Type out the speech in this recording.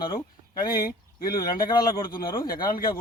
కానీ వీళ్ళు 2 ఎకరాలకు కొడుతున్నారు, ఎకరానికే.